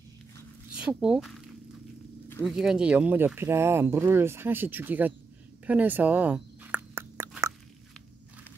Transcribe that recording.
수국, 여기가 이제 연못 옆이라 물을 상시 주기가 편해서.